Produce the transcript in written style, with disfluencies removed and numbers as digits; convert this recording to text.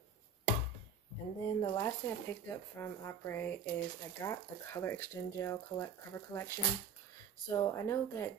And then the last thing I picked up from Apres is I got the Color Extend Gel Cover Collection. So I know that